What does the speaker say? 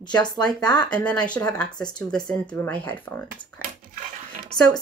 Just like that. And then I should have access to listen through my headphones. Okay. So